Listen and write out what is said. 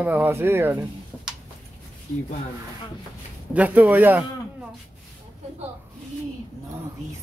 No, así, dígale. Iván. Ya estuvo ya. No. No, dice.